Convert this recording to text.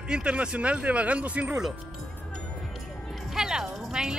Internacional de Vagando Sin Rulo. Hello, my